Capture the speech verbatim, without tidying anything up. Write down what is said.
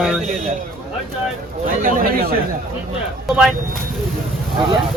ભાઈ.